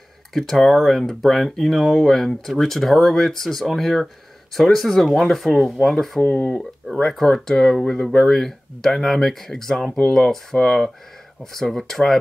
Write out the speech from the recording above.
guitar, and Brian Eno and Richard Horowitz is on here. So this is a wonderful, wonderful record with a very dynamic example of sort of a